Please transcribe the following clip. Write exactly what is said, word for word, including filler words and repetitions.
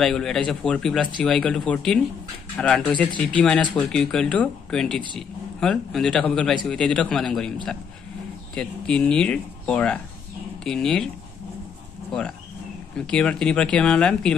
পাই গ'লোঁ। এটা হৈছে four p plus three y equal to fourteen আৰু আনটো হৈছে three p minus four q equal to twenty three। হ'ল, আমি দুটা সমীকৰণ পাইছোঁ। এতিয়া দুটা সমাধান কৰিম। চাওক, এতিয়া তিনিৰ পৰা তিনিৰ পৰা আমি কিৰ তিনিৰ পৰা কি মান ওলাম? পিৰ।